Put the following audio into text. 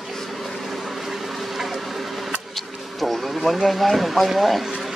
ចូលមកញ៉ៃញ៉ៃនឹងបាយហើយ។